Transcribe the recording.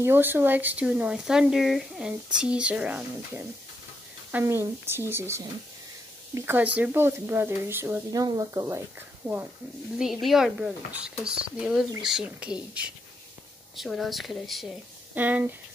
He also likes to annoy Thunder and tease around with him. I mean, teases him. Because they're both brothers, well, they don't look alike. Well, they are brothers, because they live in the same cage. So what else could I say? And